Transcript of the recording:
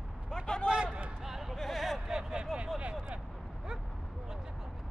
Back, back, back!